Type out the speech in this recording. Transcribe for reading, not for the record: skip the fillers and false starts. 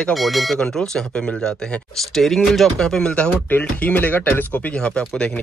का वॉल्यूम के कंट्रोल्स यहाँ पे मिल जाते हैं। स्टीयरिंग व्हील जो आपको यहाँ पे मिलता है वो टिल्ट ही मिलेगा, टेलीस्कोपिक यहाँ पे आपको देखने।